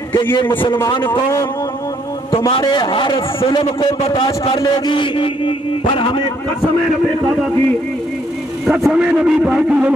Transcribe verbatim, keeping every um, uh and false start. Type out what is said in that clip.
कि ये मुसलमान कौम तुम्हारे हर जुल्म को बर्दाश्त कर लेगी, पर हमें कसम रब्बे काबा की, कसम नबी पाक की।